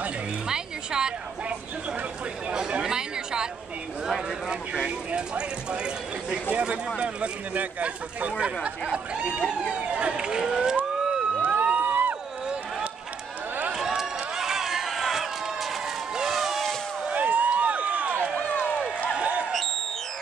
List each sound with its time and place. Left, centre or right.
0.5 s a sound: centre
2.8 s chatter: centre
4.8 s speech: centre
11.3 s music: right
13.7 s run: centre
16.2 s a sound: centre
17.1 s run: right
18.5 s run: left
19.1 s a sound: right